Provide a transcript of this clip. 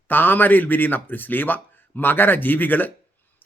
താമരയിൽ വിരിയുന്ന ഒരു സ്ലീവ, മകരജീവികൾ.